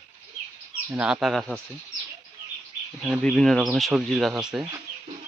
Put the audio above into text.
এখানে আতা গাছ আছে, এখানে বিভিন্ন রকমের সবজির গাছ আছে।